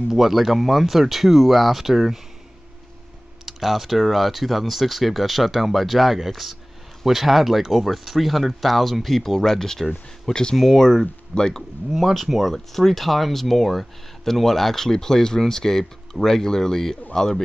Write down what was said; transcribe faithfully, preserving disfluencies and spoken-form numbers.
What, like a month or two after after uh, two thousand six Scape got shut down by Jagex, which had like over three hundred thousand people registered, which is more, like much more, like three times more than what actually plays RuneScape regularly other.